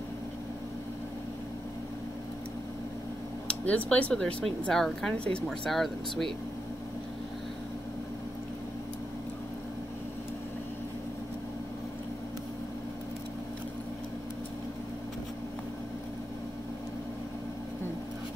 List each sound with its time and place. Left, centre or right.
3.4 s speech: centre
5.7 s speech: centre